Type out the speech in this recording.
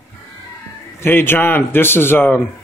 Hey John, this is